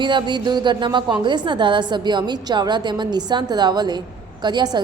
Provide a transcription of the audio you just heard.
Bridge દુર્ઘટનામાં કોંગ્રેસના ધારાસભ્ય અમિત ચાવડા તેમજ નિશાંત રાવલે કર્યા.